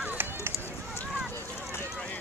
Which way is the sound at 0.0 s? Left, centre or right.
Right.